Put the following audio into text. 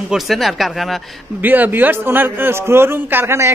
করছেন আর কারখানা। ভিউয়ার্স, ওনার শোরুম কারখানা।